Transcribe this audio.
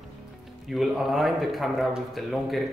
You will align the camera with the longer